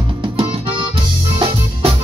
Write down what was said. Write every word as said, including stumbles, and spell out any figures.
(no speech)